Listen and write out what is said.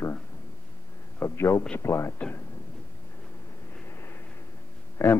Of Job's plight. And